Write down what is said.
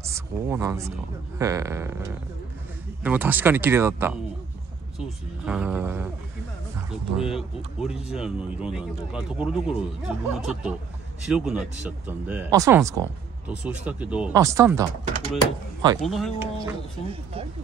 そうなんですか。へえ。でも確かに綺麗だった。うん、そうですね。へえ。でこれオリジナルの色なんで、まあ、ところどころ自分もちょっと白くなってきちゃったんで。あ、そうなんですか。塗装したけど。あ、したんだ。これ、はい、この辺はその。